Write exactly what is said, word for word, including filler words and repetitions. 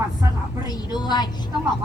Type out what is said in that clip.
หวัดสระบุรีด้วย ต้องบอกว่า